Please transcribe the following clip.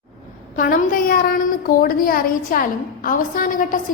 പണം തയ്യാറാണെന്ന് കോടതിയെ അറിയിച്ചാലും അവസാനഘട്ട.